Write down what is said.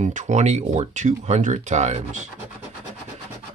20 or 200 times.